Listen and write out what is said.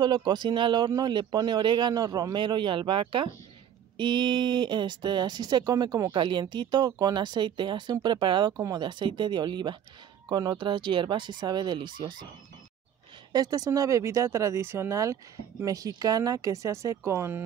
Lo cocina al horno, le pone orégano, romero y albahaca. Y así se come como calientito con aceite. Hace un preparado como de aceite de oliva con otras hierbas y sabe delicioso. Esta es una bebida tradicional mexicana que se hace con